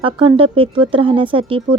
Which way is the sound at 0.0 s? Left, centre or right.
Centre.